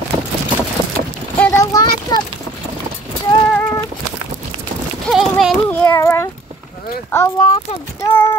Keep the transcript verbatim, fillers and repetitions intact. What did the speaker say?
And a lot of dirt came in here. Huh? A lot of dirt.